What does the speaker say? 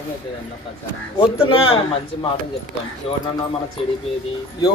అన్న ప్రచారం. వద్దునా? మనం మంచి మాటలు చెప్తాం, ఎవరినన్నా మనం చెడిపోయేది.